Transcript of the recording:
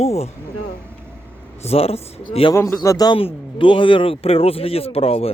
Да. Зараз? Я вам надам договір при розгляді справи.